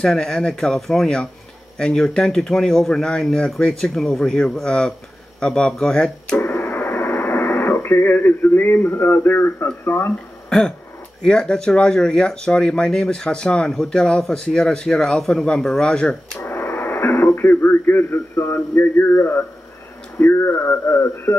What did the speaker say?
Santa Ana, California, and you're 10 to 20 over 9. Great signal over here, Bob. Go ahead. Okay, is the name there Hassan? Yeah, that's a Roger. Yeah, sorry, my name is Hassan, Hotel Alpha Sierra Sierra Alpha November, Roger. Okay, very good, Hassan. Yeah, you're